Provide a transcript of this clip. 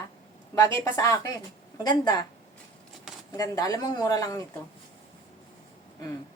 Bagay pa sa akin. Ang ganda. Ang ganda. Alam mo, mura lang nito.